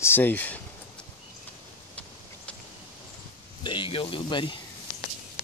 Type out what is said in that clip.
Safe. There you go, little buddy.